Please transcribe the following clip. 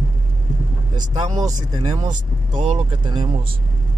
Estamos y tenemos todo lo que tenemos.